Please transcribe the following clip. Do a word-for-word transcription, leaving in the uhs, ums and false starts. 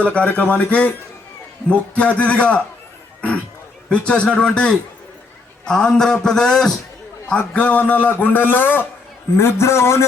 కార్యక్రమానికి ముఖ్య అతిథిగా విచ్చేసినటువంటి ఆంధ్రప్రదేశ్ అగ్రవర్ణాల గుండెల్లో నిద్ర.